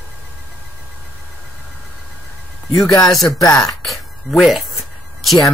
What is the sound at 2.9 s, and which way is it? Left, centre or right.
Speech, left.